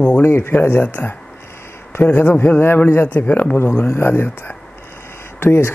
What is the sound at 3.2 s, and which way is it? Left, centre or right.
Speech, left.